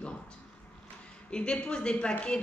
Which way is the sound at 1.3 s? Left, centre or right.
Centre.